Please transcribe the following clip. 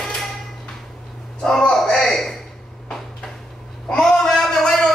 Talking about, babe. Come on, man. I've been waiting on